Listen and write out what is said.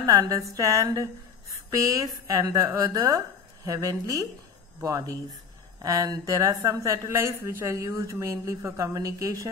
Understand space and the other heavenly bodies. And there are some satellites which are used mainly for communication.